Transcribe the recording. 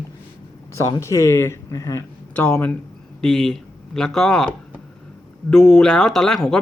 2K นะฮะ จอมันดี แล้วก็ ดูแล้วตอนแรกผมก็